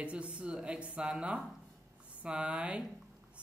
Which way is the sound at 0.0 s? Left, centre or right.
Centre.